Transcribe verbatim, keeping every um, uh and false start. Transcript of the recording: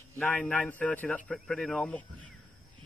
nine, nine thirty, that's pre- pretty normal.